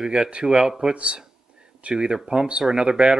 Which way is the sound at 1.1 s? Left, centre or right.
Right.